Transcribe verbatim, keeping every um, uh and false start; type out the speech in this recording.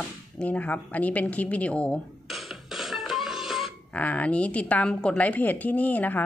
นี่นะครับ อันนี้เป็นคลิปวิดีโอ อ่า อันนี้ติดตามกดไลค์เพจที่นี่นะคะ